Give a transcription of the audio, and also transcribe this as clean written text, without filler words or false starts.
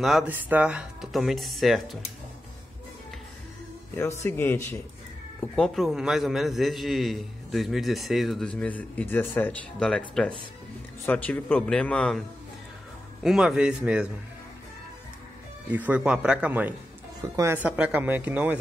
Nada está totalmente certo. É o seguinte, eu compro mais ou menos desde 2016 ou 2017 do AliExpress. Só tive problema uma vez mesmo. E foi com a placa-mãe. Foi com essa placa-mãe aqui, não.